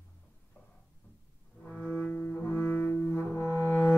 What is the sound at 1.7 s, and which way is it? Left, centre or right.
Cello, centre.